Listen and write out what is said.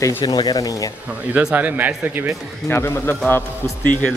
Tension वगैरह नहीं है। हाँ, इधर सारे मैच रखे हुए यहाँ पे, मतलब आप कुश्ती खेल।